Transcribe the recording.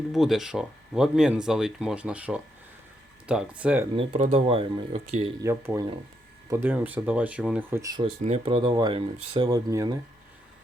Буде що. В обмін залить можна що. Так, це непродаваємий, окей, я понял. Подивимося, давай, чи вони хоч щось непродаваємий. Все в обміни.